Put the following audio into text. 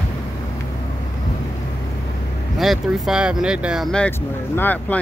That 3.5 and that damn Maxima is not playing.